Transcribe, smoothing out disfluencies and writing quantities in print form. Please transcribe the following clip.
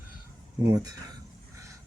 От.